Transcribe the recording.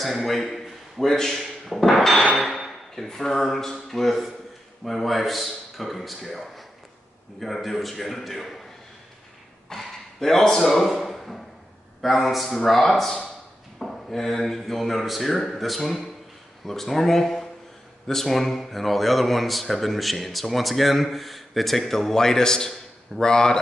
Same weight, which I confirmed with my wife's cooking scale. You gotta do what you gotta do. They also balance the rods, and you'll notice here, this one looks normal. This one and all the other ones have been machined. So once again, they take the lightest rod.